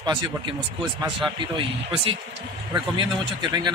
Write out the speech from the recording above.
Despacio porque Moscú es más rápido y pues sí, recomiendo mucho que vengan.